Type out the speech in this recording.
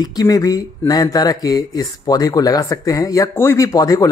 Dicky में भी नयनतारा के इस पौधे को लगा सकते हैं या कोई भी पौधे को।